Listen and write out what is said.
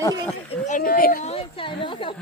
ชายน้อยชายน้อยกับ